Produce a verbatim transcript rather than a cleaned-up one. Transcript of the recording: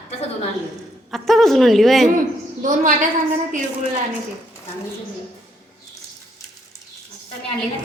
तसं दोन आणले. आत्ता अजून आणली वय. दोन वाट्या सांगा ना तिळगुळ आणि ते. सांगितलं नाही. आता मी आणले ना.